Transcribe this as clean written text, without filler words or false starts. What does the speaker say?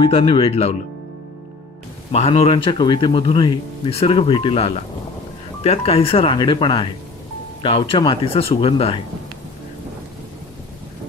कवितांनी वेड लावलं. महानोरांच्या कवितेमधूनही निसर्ग भेटीला आला. त्यात काहीसा रांगडेपणा आहे, गावच्या मातीचा सुगंध आहे.